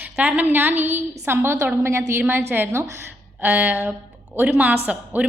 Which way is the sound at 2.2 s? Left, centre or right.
Right.